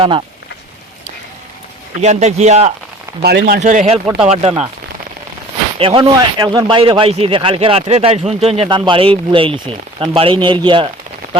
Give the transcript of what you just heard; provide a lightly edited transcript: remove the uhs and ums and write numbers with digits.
না, ইখান থাকিয়া বাড়ির মানষরে হেল্প করতা পারতা না। এখনো একজন ভাইরে পাইছি যে কালকে রাত্রে তাইন শুনছইন যে তান বাড়ি বুড়াইলিছে, তান বাড়ি নের গিয়া।